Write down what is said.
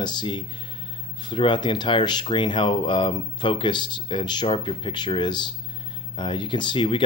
To see throughout the entire screen how focused and sharp your picture is. You can see we